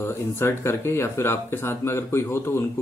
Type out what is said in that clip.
Insert करके, या फिर आपके साथ में अगर कोई हो तो उनको।